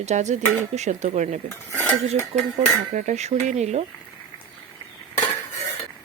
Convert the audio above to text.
যা যা দিয়ে ওকে সেদ্ধ করে নেবে। তো কিছুক্ষণ পর ঢাকনাটা সরিয়ে নিল।